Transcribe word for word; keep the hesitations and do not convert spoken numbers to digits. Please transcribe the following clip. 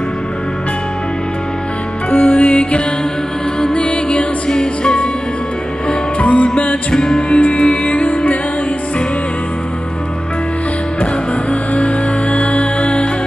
Put my tree now you say, Mama.